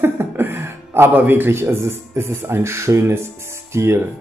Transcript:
Aber wirklich, es ist ein schönes Stil.